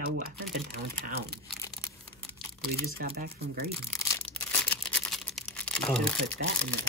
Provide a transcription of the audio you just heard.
No, I meant the downtown. We just got back from grading. You should have put that in the